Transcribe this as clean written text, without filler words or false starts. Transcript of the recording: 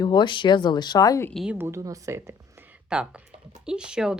Його ще залишаю і буду носити. Так, і ще один.